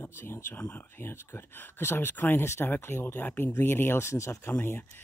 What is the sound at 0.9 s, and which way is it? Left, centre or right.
Speech, left.